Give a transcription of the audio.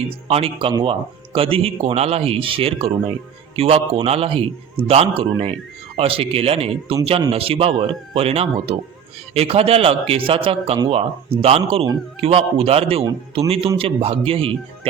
आणि कंगवा कधीही कोणालाही शेअर करू नये किंवा कोणालाही दान करू नये. असे केल्याने तुमच्या नशिबावर परिणाम होतो. एखाद्याला केसाचा कंगवा दान करून किंवा उधार देऊन तुम्ही तुमचे भाग्यही.